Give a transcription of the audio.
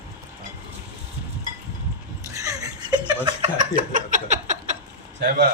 मजा आ गया। साहेबा।